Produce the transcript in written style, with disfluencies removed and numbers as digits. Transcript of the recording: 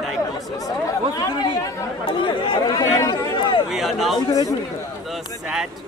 Diagnosis. We announced the SAT.